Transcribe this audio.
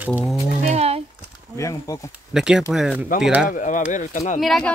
Oh. Bien, un poco. ¿De qué se pueden tirar? A ver el canal. Mira qué